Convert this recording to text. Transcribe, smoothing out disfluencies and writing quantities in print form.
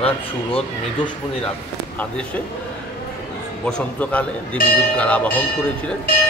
সুরথ মেধস মুনির আদেশে বসন্তকালে দেবী দুর্গার আবাহন করেছিলেন।